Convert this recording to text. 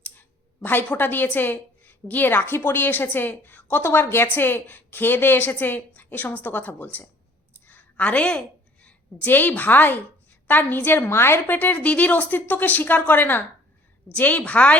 ভাইফোঁটা দিয়েছে, গিয়ে রাখি পরিয়ে এসেছে, কতবার গেছে, খেয়ে দিয়ে এসেছে, এই সমস্ত কথা বলছে। আরে যেই ভাই তার নিজের মায়ের পেটের দিদির অস্তিত্বকে স্বীকার করে না, যেই ভাই।